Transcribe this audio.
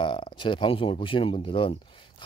제 방송을 보시는 분들은.